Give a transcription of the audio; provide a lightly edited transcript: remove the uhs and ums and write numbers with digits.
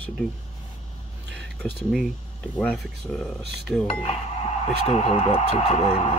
To do. Because to me, the graphics are still hold up to today, man.